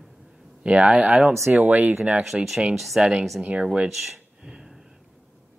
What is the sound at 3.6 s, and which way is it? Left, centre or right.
Speech, right.